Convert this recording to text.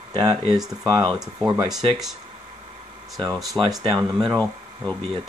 That is the file. It's a 4x6. So slice down the middle, it'll be a